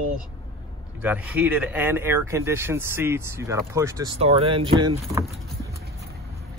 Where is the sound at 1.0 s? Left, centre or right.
Centre.